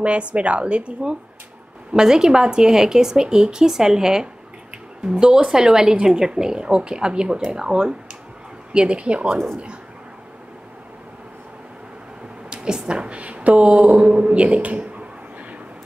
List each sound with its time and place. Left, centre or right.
0.0 s a woman's voice: right
1.9 s a woman's voice: centre
12.5 s a woman's voice: centre